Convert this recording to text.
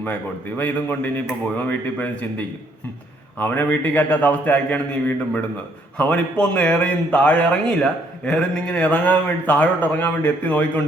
കൊടുത്തു. ഇവ ഇതും കൊണ്ട് ഇനിയിപ്പോൾ പോയി. ഇവൻ വീട്ടിൽ പോയി ചിന്തിക്കും, അവനെ വീട്ടിൽ കയറ്റാത്ത അവസ്ഥയാക്കിയാണ് നീ വീണ്ടും വിടുന്നത്. അവനിപ്പോ ഒന്ന് ഏറെയും താഴെ ഇറങ്ങിയില്ല, ഏറെ ഇങ്ങനെ ഇറങ്ങാൻ വേണ്ടി താഴോട്ട് ഇറങ്ങാൻ വേണ്ടി എത്തി നോക്കിക്കൊണ്ട്.